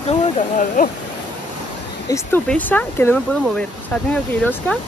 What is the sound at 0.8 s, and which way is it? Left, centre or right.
Speech, left.